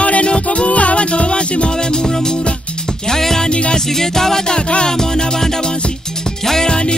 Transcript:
Ore nokobua abanto bonsi mobe muro mura. Kiagera nigasigete abataka amo n'abanda bonsi. Kiagera.